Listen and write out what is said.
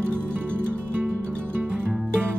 (no speech)